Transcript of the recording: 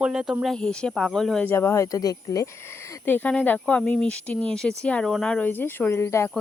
করলে তোমরা হেসে পাগল হয়ে যাবা হয়তো দেখলে। তো এখানে দেখো আমি মিষ্টি নিয়ে এসেছি, আর ওনার ওই যে শরীরটা এখন।